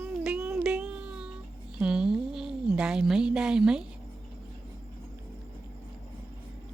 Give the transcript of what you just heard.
ดึงดึง ได้ไหมได้ไหม